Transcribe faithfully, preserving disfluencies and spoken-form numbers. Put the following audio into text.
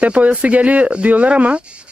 Depoya su geliyor diyorlar ama.